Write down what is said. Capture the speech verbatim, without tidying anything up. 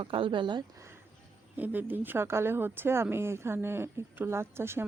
সকালবেলায় ঈদের দিন সকালে হচ্ছে আমি এখানে একটু লাচ্চা।